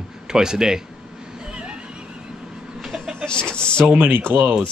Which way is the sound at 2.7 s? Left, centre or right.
Centre.